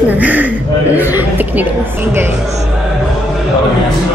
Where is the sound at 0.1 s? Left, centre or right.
Centre.